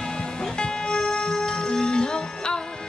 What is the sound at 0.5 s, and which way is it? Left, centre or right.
Music, left.